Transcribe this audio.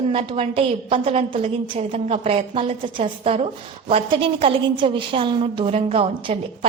ఉన్నటువంటి ఇబ్బందులను తొలగించే విధంగా ప్రయత్నాలు చేస్తారు. ఒత్తిడిని కలిగించే విషయాలను దూరంగా ఉంచండి.